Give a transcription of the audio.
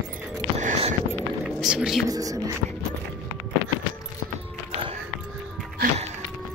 Smrdíme za sebe.